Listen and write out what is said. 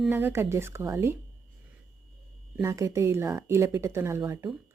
Cut చేసుకోవాలి. నాకైతే ఇలా ఈలపీటతో అలవాటు.